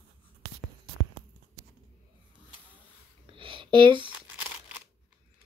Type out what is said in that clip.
Is.